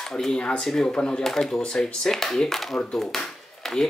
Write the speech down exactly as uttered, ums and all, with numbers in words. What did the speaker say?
और ये यहाँ से भी ओपन हो जाता है दो साइड से, एक और दो, एक।